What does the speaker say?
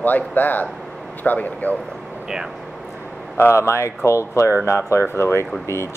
Like that, he's probably going to go with him. Yeah. My cold player or not player for the week would be